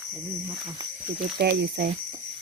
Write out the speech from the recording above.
เดี๋ยวนี้เขาก็สิไปแปะอยู่ใส่